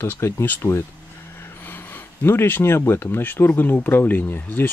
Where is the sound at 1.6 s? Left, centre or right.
Left.